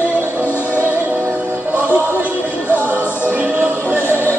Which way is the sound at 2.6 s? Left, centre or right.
Left.